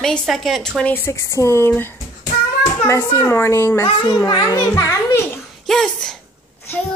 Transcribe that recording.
May 2nd, 2016. Messy morning, messy morning. Mommy, Mommy. Yes. Can you